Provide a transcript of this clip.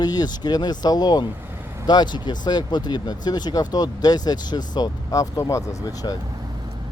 Круїз, шкіряний салон, датчики, все як потрібно. Цінничок авто 10 600, автомат зазвичай.